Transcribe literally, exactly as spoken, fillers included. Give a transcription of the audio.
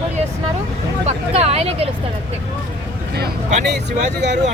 చేస్తున్నారు. పక్కా ఆయనే గెలుస్తాడు, అంతే. కానీ శివాజీ గారు.